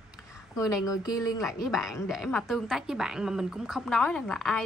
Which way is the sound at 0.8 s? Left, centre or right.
Centre.